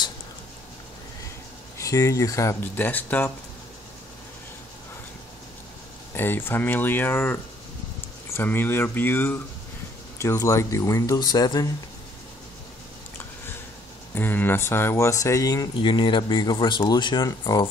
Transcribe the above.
Here you have the desktop, a familiar view, just like the Windows 7. And as I was saying, you need a bigger resolution of